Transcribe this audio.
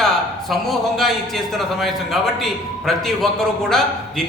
సమూహంగా ఇది చేస్తున్న సమావేశం కాబట్టి ప్రతి ఒక్కరూ కూడా దీన్ని.